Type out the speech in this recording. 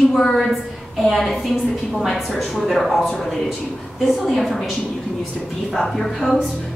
Keywords and things that people might search for that are also related to you. This is all the information you can use to beef up your post.